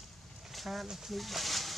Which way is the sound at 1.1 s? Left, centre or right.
Centre.